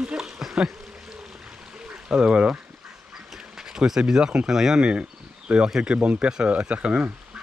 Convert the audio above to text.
Ah bah voilà. Je trouvais ça bizarre qu'on prenne rien, mais il doit y avoir quelques bancs de perches à faire quand même.